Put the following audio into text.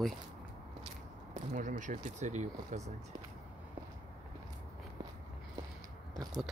Мы можем еще пиццерию показать. Так вот.